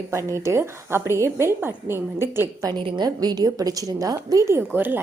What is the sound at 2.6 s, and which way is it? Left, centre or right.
A woman's voice, right.